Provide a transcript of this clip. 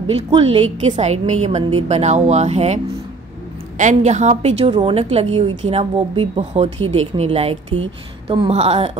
बिल्कुल लेक के साइड में ये मंदिर बना हुआ है। एंड यहाँ पे जो रौनक लगी हुई थी ना वो भी बहुत ही देखने लायक थी। तो